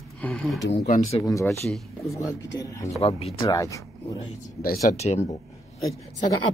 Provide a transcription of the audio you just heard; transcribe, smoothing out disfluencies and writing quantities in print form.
Kuti mukwanise kunzwa chii? Kuzwa gitari. Kunzwa beat racho. Ndaisa tempo. Right. Saka.